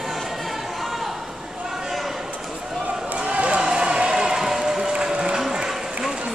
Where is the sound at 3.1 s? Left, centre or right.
Right.